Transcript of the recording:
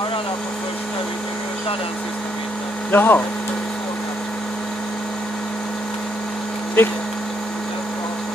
Där på första, vi rullar den sista biten. Jaha. Det.